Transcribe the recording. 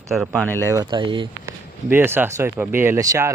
અત્યારે પાણી લાવ્યા હતા એ બે સાસ સોંપ્યા, બે એટલે ચાર.